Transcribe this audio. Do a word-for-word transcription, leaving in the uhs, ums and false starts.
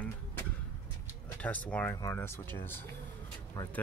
A test wiring harness, which is right there.